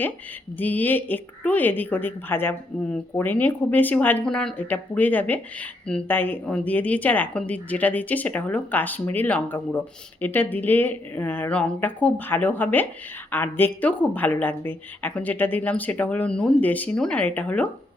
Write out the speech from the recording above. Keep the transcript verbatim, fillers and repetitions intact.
দিয়ে একটু এদিক ওদিক ভাজা করে নিয়ে, খুব বেশি ভাজবো না, এটা পুড়ে যাবে, তাই দিয়ে দিয়েছি। আর এখন যেটা দিচ্ছি সেটা হলো কাশ্মীরি লঙ্কা গুঁড়ো। এটা দিলে রঙটা খুব ভালো হবে আর দেখতেও খুব ভালো লাগবে। এখন যেটা দিলাম সেটা হলো নুন, দেশি নুন, আর এটা হলো।